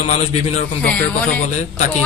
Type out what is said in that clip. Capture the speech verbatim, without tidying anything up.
মানুষ বিভিন্ন রকম ডক্টরের কথা বলে তাকে।